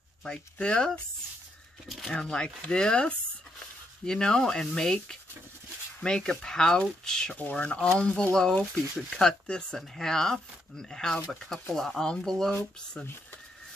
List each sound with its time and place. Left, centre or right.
0.2 s speech: centre
1.9 s speech: centre
2.1 s speech: centre
7.3 s speech: left; by 12.5 s centre